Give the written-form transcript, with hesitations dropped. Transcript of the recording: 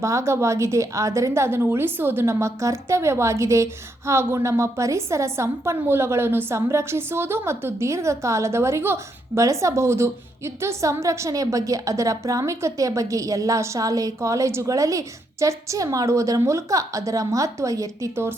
ಭಾಗವಾಗಿದೆ. ಆದ್ದರಿಂದ ಅದನ್ನು ಉಳಿಸುವುದು ನಮ್ಮ ಕರ್ತವ್ಯವಾಗಿದೆ. ಹಾಗೂ ನಮ್ಮ ಪರಿಸರ ಸಂಪನ್ಮೂಲಗಳನ್ನು ಸಂರಕ್ಷಿಸುವುದು ಮತ್ತು ದೀರ್ಘಕಾಲದವರೆಗೂ ಬಳಸಬಹುದು. ವಿದ್ಯುತ್ ಸಂರಕ್ಷಣೆಯ ಬಗ್ಗೆ, ಅದರ ಪ್ರಾಮುಖ್ಯತೆಯ ಬಗ್ಗೆ ಎಲ್ಲ ಶಾಲೆ ಕಾಲೇಜುಗಳಲ್ಲಿ ಚರ್ಚೆ ಮಾಡುವುದರ ಮೂಲಕ ಅದರ ಮಹತ್ವ ಎತ್ತಿ.